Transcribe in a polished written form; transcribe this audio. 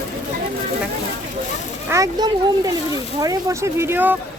দেখো, একদম home delivery, ঘরে বসে ভিডিও।